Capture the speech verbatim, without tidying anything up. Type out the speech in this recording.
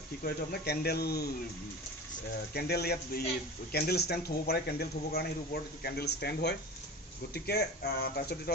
কি কয় এইটো আপোনাৰ কেণ্ডেল কেণ্ডেল ইয়াত কেণ্ডেল ষ্টেণ্ড থ'ব পাৰে। কেণ্ডেল থ'বৰ কাৰণে সেইটো ওপৰত এইটো কেণ্ডেল ষ্টেণ্ড হয়। গতিকে তাৰপিছত এইটো।